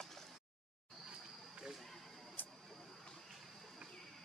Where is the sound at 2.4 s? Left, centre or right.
Left.